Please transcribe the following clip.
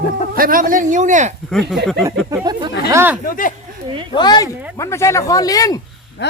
ใครพามาเล่นงิ้วเนี่ย ฮะ ดูดิ เฮ้ย มันไม่ใช่ละครลิง